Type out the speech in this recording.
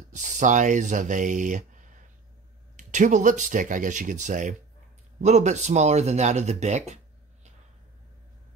Size of a tube of lipstick, I guess you could say. A little bit smaller than that of the Bic.